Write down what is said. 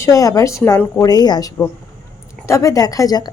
আবার স্নান করেই আসবো। তবে দেখা যাক।